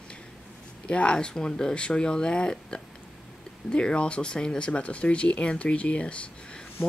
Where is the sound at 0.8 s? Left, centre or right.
Left.